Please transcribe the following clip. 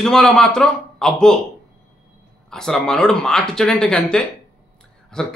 సినిమాలో మాత్రం అబ్బో అసలు మనోడు మాట ఇచ్చాడంటే అంతే. అసలు.